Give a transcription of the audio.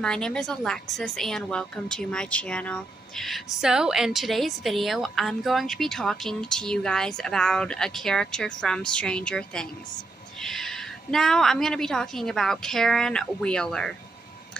My name is Alexis and welcome to my channel. So in today's video, I'm going to be talking to you guys about a character from Stranger Things. Now I'm going to be talking about Karen Wheeler.